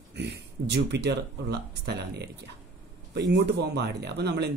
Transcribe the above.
Jupiter ഉള്ള സ്ഥലമാണെന്ന് വിചാരിക്കുക. അപ്പോൾ ഇങ്ങോട്ട് പോകാൻ പാടില്ല. അപ്പോൾ നമ്മൾ എന്ത്